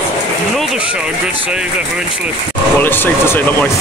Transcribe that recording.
Another shot, good save there from Hinchliffe. Well, it's safe to say that my